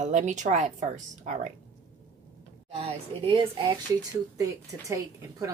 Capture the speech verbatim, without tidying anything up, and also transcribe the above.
Let me try it first. All right. Guys, it is actually too thick to take and put on.